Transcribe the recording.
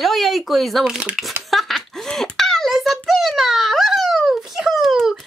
Ojejku, i znowu wszystko. Ale zadyma! Woohoo! Fiu!